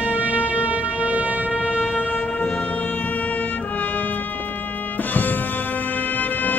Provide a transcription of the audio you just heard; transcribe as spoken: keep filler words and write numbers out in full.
(no speech)